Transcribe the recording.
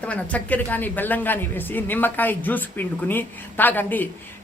చక్కెర కానీ బెల్లం కానీ వేసి నిమ్మకాయ జ్యూస్ పిండుకుని తాగండి.